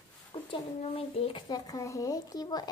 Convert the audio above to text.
कुछ चैनलों में देख रखा है कि वो।